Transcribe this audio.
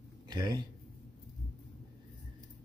Okay.